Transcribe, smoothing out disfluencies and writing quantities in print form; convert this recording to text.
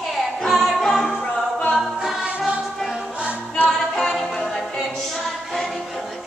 I won't grow up. I won't grow up. Not a penny will I pitch. Not a penny will I